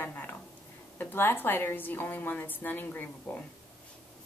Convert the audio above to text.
Gunmetal. The black lighter is the only one that's non-engravable.